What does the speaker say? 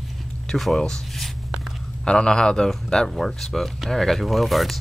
Two foils. I don't know how that works, but there, I got two foil cards.